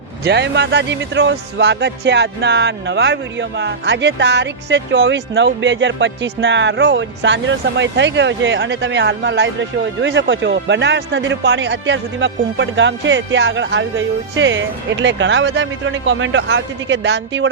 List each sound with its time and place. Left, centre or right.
0.3 s speech: right